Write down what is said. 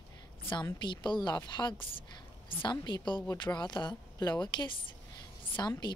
Some people love hugs. Some people would rather blow a kiss. Some people